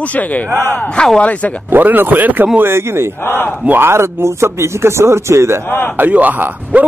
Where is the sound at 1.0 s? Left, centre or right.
Centre.